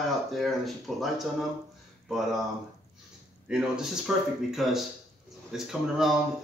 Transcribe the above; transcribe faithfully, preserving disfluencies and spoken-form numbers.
Out there unless you put lights on them. But um, you know, this is perfect because it's coming around.